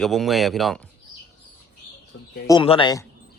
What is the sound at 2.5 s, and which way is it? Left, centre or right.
Speech, centre.